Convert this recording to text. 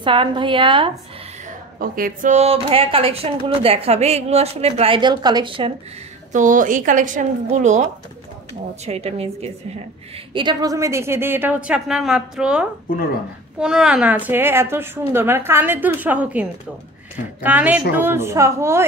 সান ভাইয়া, ওকে, তো ভাইয়া কালেকশনগুলো দেখাবে। এগুলো আসলে ব্রাইডাল কালেকশন। তো এই কালেকশনগুলো, আচ্ছা এটা মিস গেছে, হ্যাঁ এটা প্রথমে দেখিয়ে দিই। এটা হচ্ছে আপনার মাত্র 15 আনা। 15 আনা আছে। এত সুন্দর, মানে কানের দুল সহ, কিন্তু কানের দুল সহ।